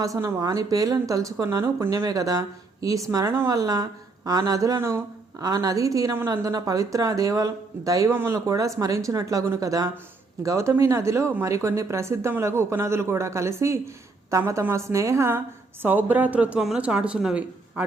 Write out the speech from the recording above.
వాని పేర్లను తలుచుకున్నాను పుణ్యమే కదా. ఈ స్మరణ వల్ల ఆ నదులను, ఆ నదీ తీరమునందున పవిత్ర దైవములను కూడా స్మరించినట్లగును కదా. గౌతమి నదిలో మరికొన్ని ప్రసిద్ధములకు ఉపనదులు కూడా కలిసి తమ తమ స్నేహ సౌభ్రాతృత్వమును చాటుచున్నవి.